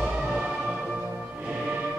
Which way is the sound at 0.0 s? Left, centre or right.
Centre.